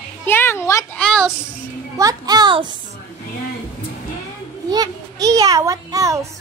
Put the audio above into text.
Yang, what else? What else? Yeah, Iya, what else?